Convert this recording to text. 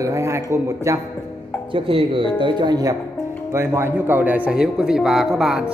22 côn 100 trước khi gửi tới cho anh Hiệp. Về mọi nhu cầu để sở hữu, quý vị và các bạn.